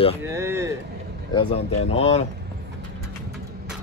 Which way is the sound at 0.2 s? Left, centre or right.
Centre.